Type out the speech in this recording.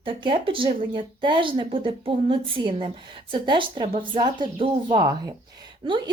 Таке підживлення теж не буде повноцінним. Це теж треба взяти до уваги. Ну і